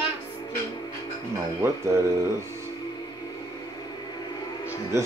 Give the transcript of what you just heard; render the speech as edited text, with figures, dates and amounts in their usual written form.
Nasty. I don't know what that is. This.